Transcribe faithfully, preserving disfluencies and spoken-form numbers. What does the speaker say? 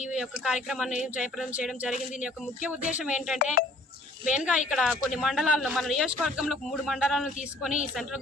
ఈ యొక్క కార్యక్రమాన్ని జయప్రదం చేయడం జరిగింది. దీని యొక్క ముఖ్య ఉద్దేశం ఏంటంటే, మెయిన్గా ఇక్కడ కొన్ని మండలాల్లో, మన నియోజకవర్గంలో మూడు మండలాలను తీసుకొని సెంట్రల్.